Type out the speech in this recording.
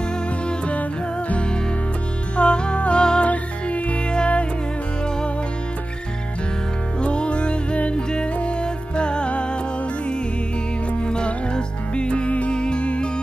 Than the high Sierra, lower than Death Valley must be.